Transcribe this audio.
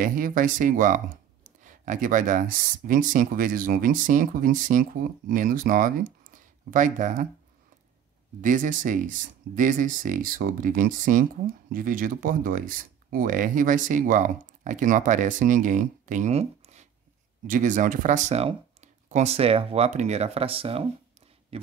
R vai ser igual, aqui vai dar 25 vezes 1, 25, 25 menos 9 vai dar 16. 16 sobre 25 dividido por 2. O R vai ser igual, aqui não aparece ninguém, tem 1, divisão de fração, conservo a primeira fração e